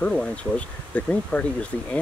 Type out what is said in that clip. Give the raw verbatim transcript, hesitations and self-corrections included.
Her lines was, the Green Party is the